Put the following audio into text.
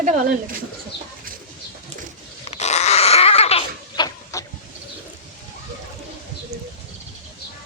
এটা ভালো লাগে।